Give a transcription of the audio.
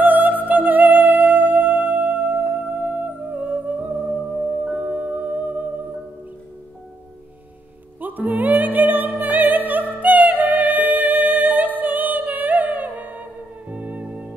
Կոտրել գերաններ խախտել։